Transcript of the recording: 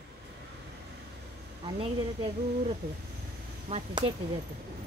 आणि एक दिलं ते गुरत माती चेपली जाते.